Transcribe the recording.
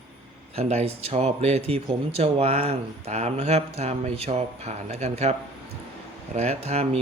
ท่านใดชอบเลขที่ผมจะวางตามนะครับ ถ้าไม่ชอบผ่านแล้วกันครับ และถ้ามี